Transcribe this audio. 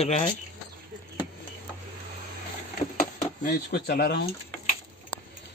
रहा है, मैं इसको चला रहा हूँ।